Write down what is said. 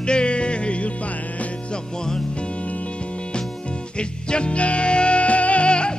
Day you'll find someone. It's just a